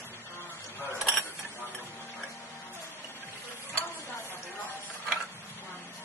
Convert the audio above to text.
옛날에 완전 이상형이었다.